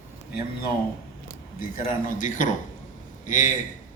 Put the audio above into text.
એમનો દીકરાનો દીકરો એ.